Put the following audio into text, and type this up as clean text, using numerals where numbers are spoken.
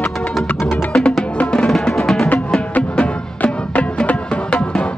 (no speech)